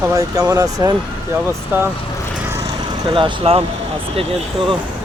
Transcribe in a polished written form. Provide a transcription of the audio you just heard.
সবাই কেমন আছেন, কি অবস্থা? চলে আসলাম আজকে কিন্তু।